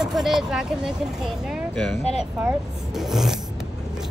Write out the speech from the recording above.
Put it back in the container. Yeah. Then it farts.